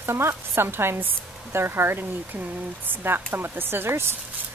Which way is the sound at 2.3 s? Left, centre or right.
Right.